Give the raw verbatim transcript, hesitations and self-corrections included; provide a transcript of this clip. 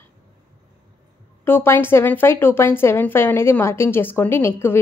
Two point seven five two point seven five అనేది marking చేసుకోండి neck.